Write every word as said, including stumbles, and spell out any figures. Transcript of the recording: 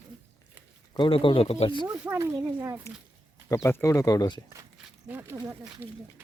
કવડો કવડો કપાસ, કપાસ કવડો કવડો છે. મોટો મોટો થઈ ગયો.